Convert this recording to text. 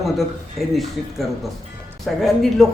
मदत हे निश्चित करत असतो. सगळ्यांनी लोक.